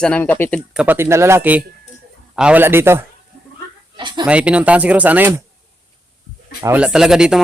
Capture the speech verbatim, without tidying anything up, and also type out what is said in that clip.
Isa namin kapatid, kapatid na lalaki, ah, wala dito. May pinuntahan siguro, sana yun. Ah, wala talaga dito.